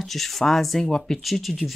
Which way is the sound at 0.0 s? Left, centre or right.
Centre.